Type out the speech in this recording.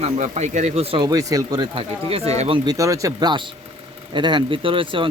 আমরা পাইকারি খুচরা উভয় সেল করে থাকি, ঠিক আছে। এবং ভিতরে হচ্ছে ব্রাশ, এই দেখেন ভিতরে হচ্ছে।